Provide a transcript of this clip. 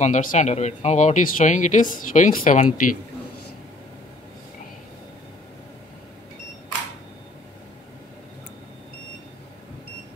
On that standard weight. Now what is showing? It is showing 70.